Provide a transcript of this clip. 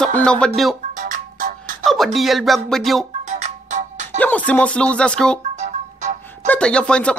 Something overdue. How the hell wrong with you? You must lose a screw. Better you find something.